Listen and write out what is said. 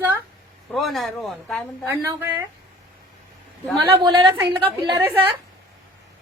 रोहन आहे, रोहन. काय म्हणतात? आडनाव काय आहे? तुम्हाला बोलायला सांगितलं का पिल्लारे सर?